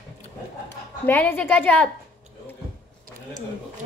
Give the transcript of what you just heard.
Mayonnaise and ketchup.